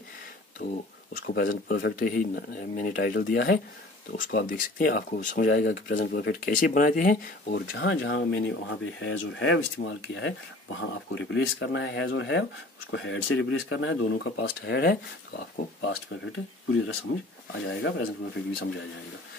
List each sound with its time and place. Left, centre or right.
0.6 s speech: left